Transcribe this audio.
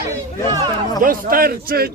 Dostarczyć.